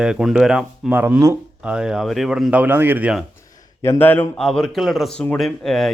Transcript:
കൊണ്ടുവരാൻ മറന്നു. അവർ ഇവിടെ ഉണ്ടാവില്ല എന്ന് കരുതിയാണ്. എന്തായാലും അവർക്കുള്ള ഡ്രസ്സും കൂടിയും.